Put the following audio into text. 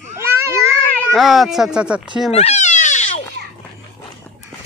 Acha, acha, acha, thiem.